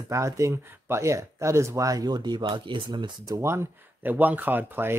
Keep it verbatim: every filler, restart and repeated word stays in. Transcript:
A bad thing, but yeah, that is why your debug is limited to one. They're one card play.